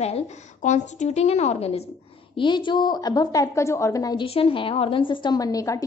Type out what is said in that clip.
Cell constituting an organism. ये जो above type का जो ऑर्गेनाइजेशन है ऑर्गन सिस्टम बनने का,